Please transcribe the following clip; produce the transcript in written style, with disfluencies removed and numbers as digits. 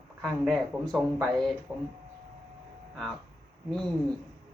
ครั้งแรกผมส่งไปผม มี